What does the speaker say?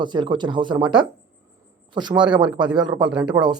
సేల్కి వచ్చిన హౌస్ అనమాట. సో సుమారుగా మనకి 10,000 రూపాయలు రెంట్ కూడా వస్తుంది.